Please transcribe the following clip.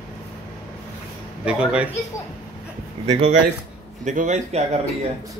देखो गाइस, देखो गाइस, देखो गाइस क्या कर रही है।